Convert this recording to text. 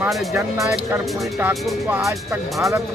हमारे जननायक कर्पूरी ठाकुर को आज तक भारत।